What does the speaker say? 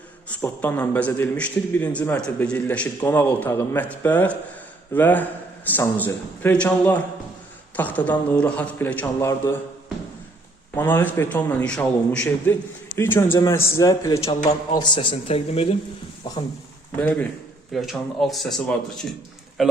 Spotlarla bəzədilmişdir. Birinci mərtəbədə yerləşir qonaq otağı, mətbəx və sanuzel. Pilləkənlər taxtadandır, rahat pilləkənlardır. Monolit betonla inşa olunmuş evdir. İlk öncə mən sizə pilləkənlərin alt hissəsini təqdim edim. Baxın, belə bir pilləkənin alt hissəsi vardır ki,